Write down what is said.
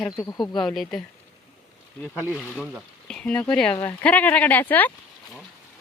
तुका खूप गावले तर. हे खाली घेऊन जा. नको रे बाबा, खरा खरा कडे असं.